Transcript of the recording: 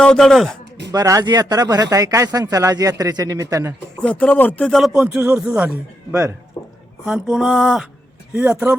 दडस. बरं, आज यात्रा भरत आहे, काय सांगचाल आज यात्रेच्या निमित्तानं? जत्रा भरते त्याला 25 वर्ष झाली. आणि पुन्हा ही यात्रा.